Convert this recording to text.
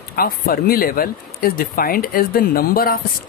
A Fermi level is defined as the number of